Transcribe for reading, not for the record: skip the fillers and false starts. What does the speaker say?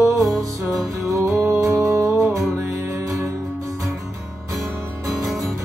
Of New Orleans.